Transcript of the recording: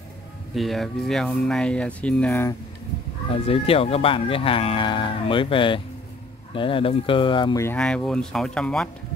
Thì video hôm nay xin giới thiệu các bạn cái hàng mới về. Đấy là động cơ 12V 600W.